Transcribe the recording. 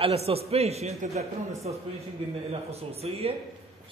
على ال suspension، تتذكرون ال suspension قلنا له خصوصية.